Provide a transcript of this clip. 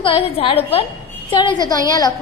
કરે છે? ઝાડ ઉપર ચડે છે. તો અહીંયા લખવાનું.